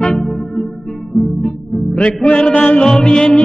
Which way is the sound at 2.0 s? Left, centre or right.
Left.